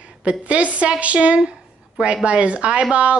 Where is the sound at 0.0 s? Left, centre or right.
Right.